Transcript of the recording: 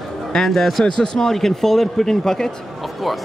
And so it's so small you can fold it, put it in pocket? Of course.